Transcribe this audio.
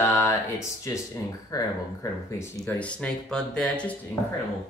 It's just an incredible, incredible piece. You got your snake bud there, just an incredible.